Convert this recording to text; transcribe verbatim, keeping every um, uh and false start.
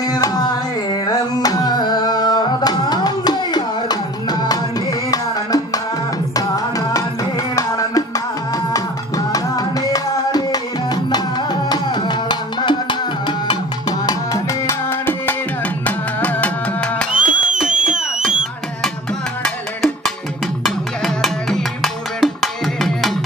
நானே நன்னா. தாந்தையார் நன்னானே நன்னா தானானே நன்னா தானானே நானே நன்னா நன்னா தானானே நானே நன்னா. மாடல் எடுத்து மங்கரளி பூவெடுத்து.